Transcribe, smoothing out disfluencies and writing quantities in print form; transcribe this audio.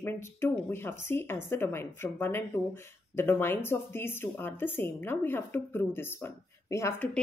2, we have C as the domain. From 1 and 2, the domains of these two are the same. Now we have to prove this one. We have to take